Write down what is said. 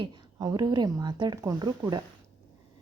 ಅವರವರೇ ಮಾತಾಡಿಕೊಂಡ್ರು ಕೂಡ.